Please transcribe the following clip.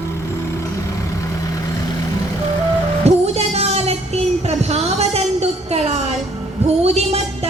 ഭൂതകാലത്തിൻ പ്രഭാവതന്തുക്കളാൽ ഭൂതിമത്ത.